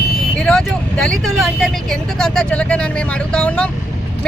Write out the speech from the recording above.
ఈరోజు దళితులు అంటే మీకు ఎందుకు అంత చులకనని మేము అడుగుతా ఉన్నాం.